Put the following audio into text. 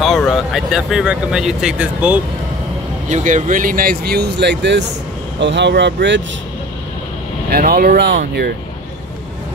Howrah, I definitely recommend you take this boat. You get really nice views like this of Howrah Bridge and all around here.